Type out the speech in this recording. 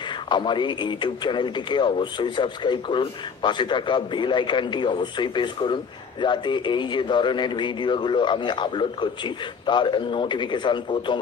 আমার এই ইউটিউব চ্যানেলটিকে অবশ্যই সাবস্ক্রাইব করুন, পাশে থাকা বেল আইকনটি অবশ্যই প্রেস করুন, যাতে এই যে ধরনের ভিডিওগুলো আমি আপলোড করছি তার নোটিফিকেশান প্রথম।